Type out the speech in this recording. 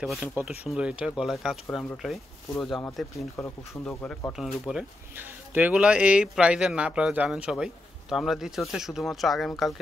দেখতে পাচ্ছেন কত সুন্দর এটা, গলায় কাজ করে এমব্রয়ডারি, পুরো জামাতে প্রিন্ট করা খুব সুন্দর করে কটনের উপরে। তো এগুলা এই প্রাইজের না, আপনারা জানেন সবাই। তো আমরা দিচ্ছি হচ্ছে শুধুমাত্র আগামীকালকে।